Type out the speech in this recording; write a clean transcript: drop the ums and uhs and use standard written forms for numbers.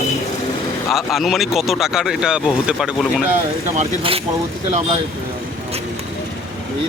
আনুমানিক কত টাকার এটা হতে পারে বলে মনে হয়? এটা মার্কেট ভ্যালু পরবর্তীকালে আমরা এই।